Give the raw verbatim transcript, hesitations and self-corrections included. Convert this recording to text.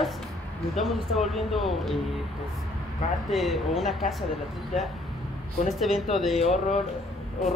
Mutamos se está volviendo eh, pues, parte o una casa de la triple A con este evento de horror, horror.